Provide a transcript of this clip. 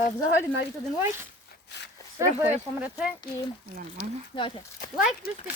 Взагалі навіть один лайк. Все, ви помрете і Нормально. Давайте. Лайк плюс.